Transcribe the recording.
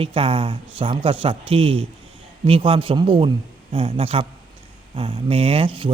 กาสามกษัตริย์ที่ มีความสมบูรณ์ นะครับ แม้สวย